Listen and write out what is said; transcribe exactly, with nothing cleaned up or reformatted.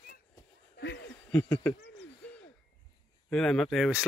Look at them up there with